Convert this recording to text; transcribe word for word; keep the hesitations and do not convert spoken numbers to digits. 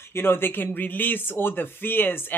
You know, they can release all the fears.